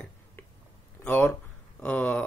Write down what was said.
और।